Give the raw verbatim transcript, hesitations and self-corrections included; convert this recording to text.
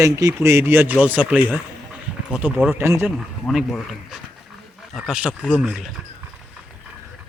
ট্যাঙ্কেই পুরো এরিয়ার জল সাপ্লাই হয়। কত বড় ট্যাঙ্ক জানো, অনেক বড় ট্যাঙ্ক। আকাশটা পুরো মেঘলা।